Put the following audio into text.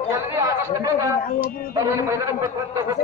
ಜಲ್ದಿ ಆದಷ್ಟು ಬೇಗ ಮೈದಾನಕ್ಕೆ.